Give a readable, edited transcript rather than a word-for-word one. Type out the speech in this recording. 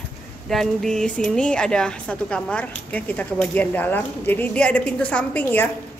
Dan di sini ada satu kamar. Oke, kita ke bagian dalam. Jadi dia ada pintu samping ya.